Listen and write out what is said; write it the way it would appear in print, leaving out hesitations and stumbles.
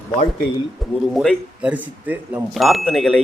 வாழ்க்கையில் ஒரு முறை தரிசித்து நம் பிரார்த்தனைகளை.